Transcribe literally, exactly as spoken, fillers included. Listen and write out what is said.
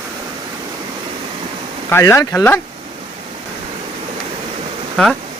काढला ना, खाल्ला हा.